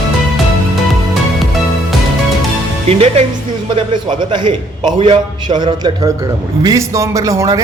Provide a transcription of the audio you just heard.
India times news मध्ये आपले स्वागत आहे. पाहूया शहरातल्या ठळक घडामोडी. 20 नोव्हेंबरला होणाऱ्या.